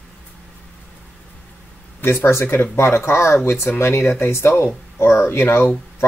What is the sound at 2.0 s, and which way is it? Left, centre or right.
Speech, left.